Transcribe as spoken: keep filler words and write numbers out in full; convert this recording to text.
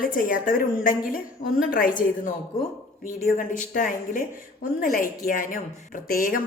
ചെയ്യാത്തവരുണ്ടെങ്കിൽ ഒന്ന് ട്രൈ ചെയ്ത് നോക്കൂ. വീഡിയോ കണ്ട് ഇഷ്ടമായെങ്കിൽ ഒന്ന് ലൈക്ക് ചെയ്യാനും പ്രത്യേകം.